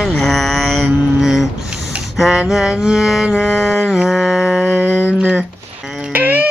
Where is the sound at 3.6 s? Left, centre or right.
Left.